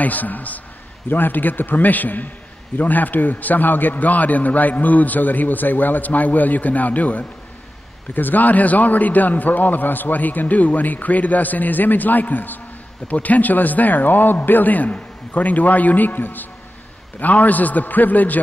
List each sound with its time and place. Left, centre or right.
0.0 s a man's voice: left
1.0 s a man's voice: left
17.2 s a man's voice: left